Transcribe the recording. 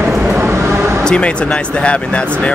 Teammates are nice to have in that scenario.